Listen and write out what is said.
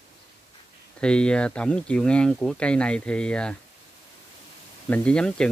Thì tổng chiều ngang của cây này thì mình chỉ nhắm chừng.